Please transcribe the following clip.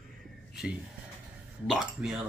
She locked me on.